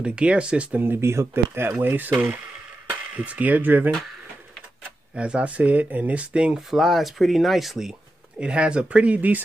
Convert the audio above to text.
The gear system to be hooked up that way, so it's gear driven, as I said, and this thing flies pretty nicely. It has a pretty decent